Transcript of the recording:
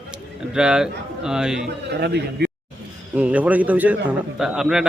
এরপরে কি হয়েছে থানা? তা আমরা।